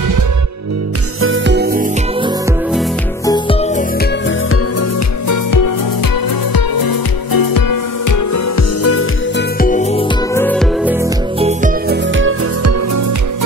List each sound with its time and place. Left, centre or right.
1.2 s music: right
3.3 s music: centre
4.0 s music: left
5.3 s music: left
6.5 s music: left
9.6 s music: left
10.3 s music: centre
11.3 s music: centre